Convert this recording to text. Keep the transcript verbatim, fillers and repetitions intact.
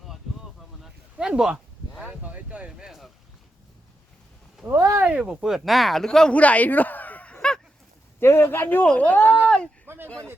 แม่นบ่ เขาไอ้จ้อยแม่ครับ เฮ้ยบอกเปิดหน้าหรือว่าผู้ใดพี่น้อง เจอกันอยู่เว้ย มันเป็นคน